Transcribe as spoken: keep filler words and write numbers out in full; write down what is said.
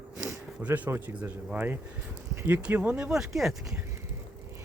Уже шовчик заживає. Які вони важкетки.